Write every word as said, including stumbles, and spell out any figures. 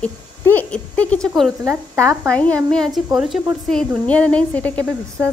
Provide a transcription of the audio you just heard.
ଏତେ ଏତେ କିଛି କରୁଥିଲା, ତା ପାଇଁ ଆମେ ଆଜି କରୁଛୁ, ବଟ୍ ସେ ଏଇ ଦୁନିଆରେ ନାହିଁ, ସେଇଟା କେବେ ବିଶ୍ୱାସ।